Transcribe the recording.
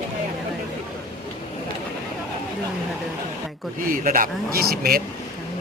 อันนี้อะไรเนี่ย เดินค่ะเดินสงสัยกด ที่ระดับ 20 เมตร ทั้ง